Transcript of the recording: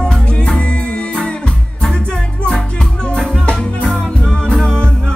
Working. It ain't working, no, no, no, no, no, no.